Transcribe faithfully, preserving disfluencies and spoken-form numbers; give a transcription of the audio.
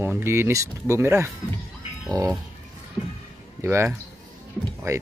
Oh, linis bumira. Oh. Di ba? Okay.